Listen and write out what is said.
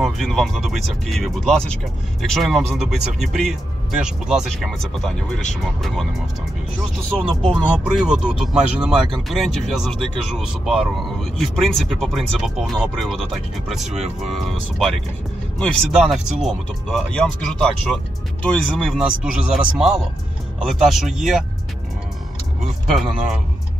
Він вам знадобиться в Києві, будь ласочка. Якщо він вам знадобиться в Дніпрі, теж, будь ласочка, ми це питання вирішимо, пригонимо автомобіль. Що стосовно повного приводу, тут майже немає конкурентів, я завжди кажу Subaru. І в принципі, по принципу повного приводу, так як він працює в Субаріках. Ну і в седанах в цілому. Тобто я вам скажу так, що тої зими в нас дуже зараз мало, але та, що є, ви впевнено.